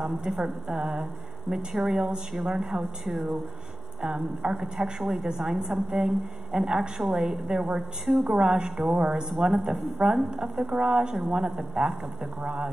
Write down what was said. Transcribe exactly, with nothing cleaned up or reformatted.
Um, different uh, materials. She learned how to um, architecturally design something. And actually, there were two garage doors, one at the front of the garage and one at the back of the garage.